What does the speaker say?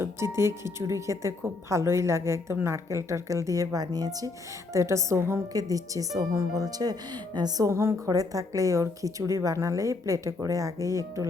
সবজি দিয়ে খিচুড়ি খেতে খুব ভালোই লাগে, একদম নারকেল টারকেল দিয়ে বানিয়েছি। তো এটা সোহমকে দিচ্ছি। সোহম বলছে, সোহম ঘরে থাকলেই ওর খিচুড়ি বানালেই প্লেটে করে আগেই একটু।